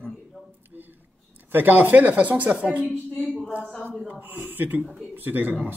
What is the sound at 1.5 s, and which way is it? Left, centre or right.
Speech, right.